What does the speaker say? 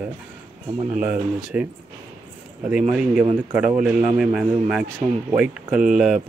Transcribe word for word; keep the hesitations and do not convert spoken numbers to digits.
ரொம்ப நல்லா இருந்துச்சு. அதே மாதிரி இங்கே வந்து கடவுள் எல்லாமே மேக்ஸிமம் ஒயிட் கலரில்.